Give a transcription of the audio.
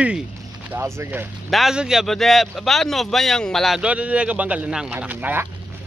Daazɩ gɛ. Daazɩ gɛ bɩdɛɛ baa nɔɔfʋ banyaa ŋmalaa, ɖɔɖɔ ɖɩdɛɛ gɛ bangalɩná ŋmalaa. Ŋmalaa.